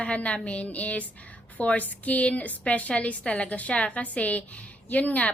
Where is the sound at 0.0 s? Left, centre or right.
Left.